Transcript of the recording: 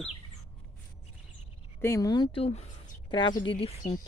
Tem muito cravo de defunto.